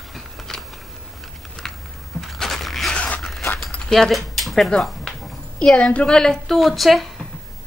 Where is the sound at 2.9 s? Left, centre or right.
Centre.